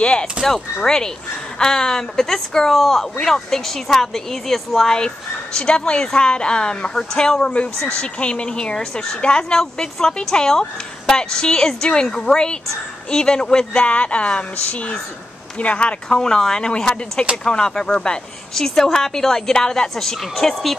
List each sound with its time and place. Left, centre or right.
0.0 s speech: left
0.8 s speech: centre
13.8 s speech: left
16.1 s speech: centre
18.5 s speech: centre